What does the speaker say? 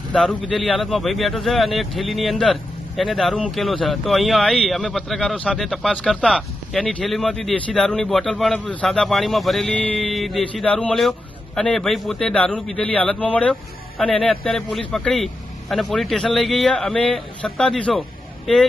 દારૂ પીધેલી હાલતમાં ભાઈ બેઠો છે અને એક થેલીની અંદર એને દારૂ મૂકેલો છે. તો અહીંયા આવી અમે પત્રકારો સાથે તપાસ કરતા એની થેલીમાંથી દેશી દારૂની બોટલ પણ સાદા પાણીમાં ભરેલી દેશી દારૂ મળ્યો અને એ ભાઈ પોતે દારૂ પીધેલી હાલતમાં મળ્યો અને એને અત્યારે પોલીસ પકડી અને પોલીસ સ્ટેશન લઈ ગઈ છે. અમે સત્તાધીશો એ.